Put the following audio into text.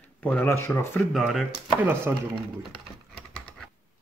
Poi la lascio raffreddare e l'assaggio con voi.